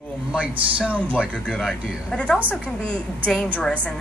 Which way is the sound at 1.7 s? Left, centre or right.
Centre.